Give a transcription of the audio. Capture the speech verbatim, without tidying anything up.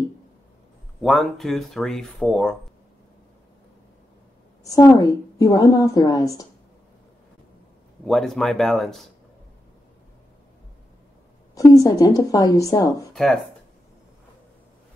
One, two, three, four. Sorry, you are unauthorized. What is my balance? Please identify yourself. Test.